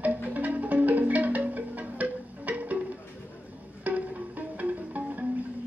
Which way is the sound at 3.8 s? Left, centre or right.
Right.